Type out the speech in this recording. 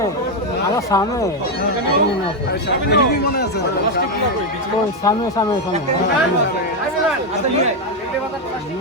আমার সামনে মনে আছে। এটুকুই মনে আছে। ওই সামনে সামনে সামনে।